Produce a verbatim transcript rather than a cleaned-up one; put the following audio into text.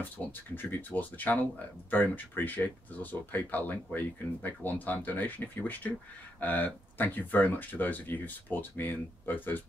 To want to contribute towards the channel, uh, very much appreciated. There's also a PayPal link where you can make a one-time donation if you wish to. Uh, thank you very much to those of you who've supported me in both those.